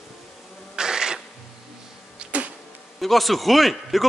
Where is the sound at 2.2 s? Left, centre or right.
Right.